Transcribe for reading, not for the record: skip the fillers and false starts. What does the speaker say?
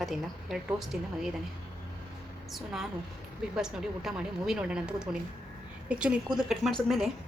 ತಿಂದ, ಎರಡು ಟೋಸ್ಟ್ ತಿಂದ ಮಲಗಿದ್ದಾನೆ. ಸೊ ನಾನು ಬಿಗ್ ಬಾಸ್ ನೋಡಿ, ಊಟ ಮಾಡಿ, ಮೂವಿ ನೋಡೋಣ ಅಂತ ಕೂತ್ಕೊಂಡಿದ್ದೀನಿ. ಆ್ಯಕ್ಚುಲಿ ಕೂದಲು ಕಟ್ ಮಾಡಿಸಿದ್ಮೇಲೆ.